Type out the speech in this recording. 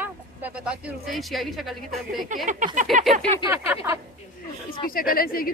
मैं बताती हूँ, रुक जाइए, शिया की शक्ल की तरफ देख के। इसकी शक्ल ऐसी है कि।